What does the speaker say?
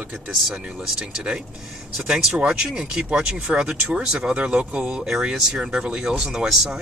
Look at this new listing today. So thanks for watching, and keep watching for other tours of other local areas here in Beverly Hills on the west side.